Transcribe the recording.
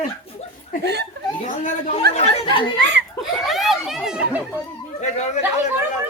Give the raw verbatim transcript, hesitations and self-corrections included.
জল।